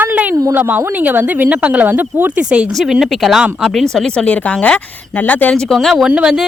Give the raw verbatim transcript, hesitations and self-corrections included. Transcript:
Online மூலமாகவும் நீங்கள் வந்து விண்ணப்பங்களை வந்து பூர்த்தி செஞ்சு விண்ணப்பிக்கலாம் அப்படின்னு சொல்லி சொல்லியிருக்காங்க. நல்லா தெரிஞ்சுக்கோங்க. ஒன்று வந்து.